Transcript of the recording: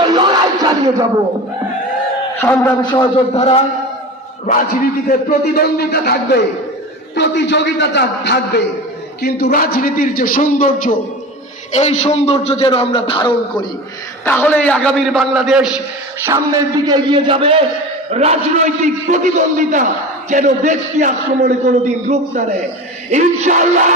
লড়াই চালিয়ে যাব। সংগ্রামী সহযোদ্ধারা, রাজনীতিতে প্রতিদ্বন্দ্বিতা থাকবে, প্রতিযোগিতা থাকবে, কিন্তু রাজনীতির যে সৌন্দর্য, এই সৌন্দর্য যেন আমরা ধারণ করি, তাহলেই আগামীর বাংলাদেশ সামনের দিকে এগিয়ে যাবে। রাজনৈতিক প্রতিদ্বন্দ্বিতা যেন ব্যক্তি আক্রমণে কোনোদিন রূপ না নেয়, ইনশাআল্লাহ।